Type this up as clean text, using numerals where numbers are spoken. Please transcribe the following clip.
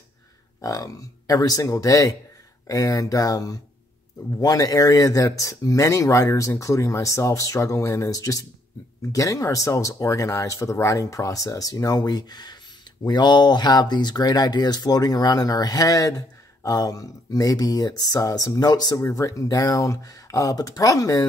every single day. And one area that many writers, including myself, struggle in is just getting ourselves organized for the writing process. You know, we all have these great ideas floating around in our head. Maybe it's some notes that we've written down. But the problem